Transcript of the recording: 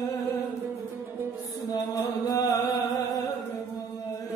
Sunam ağlarım.